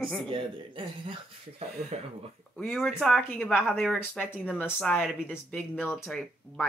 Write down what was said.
Together. I forgot where I was. We were talking about how they were expecting the Messiah to be this big military